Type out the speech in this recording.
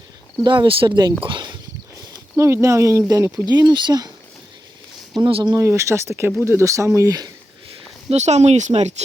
Дави серденько. Ну, від нього я ніде не подінуся. Воно за мною весь час таке буде до самої смерті.